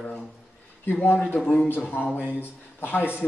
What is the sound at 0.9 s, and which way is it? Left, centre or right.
A man's voice, left.